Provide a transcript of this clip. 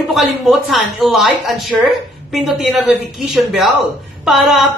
Huwag po kalimutan i-like and share, pindutin ang notification bell para